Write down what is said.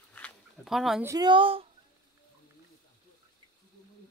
발 안 시려?